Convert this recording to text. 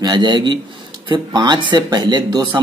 में आ जाएगी। फिर 5 से पहले दो।